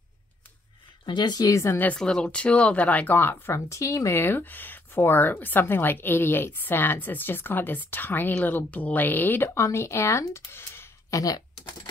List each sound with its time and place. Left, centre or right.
1.4 s speech: left
2.0 s speech: centre
3.2 s speech: left
3.5 s speech: left
4.2 s speech: left
9.5 s speech: left
11.1 s speech: left